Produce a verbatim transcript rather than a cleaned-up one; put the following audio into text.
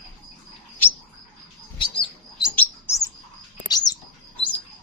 (no speech)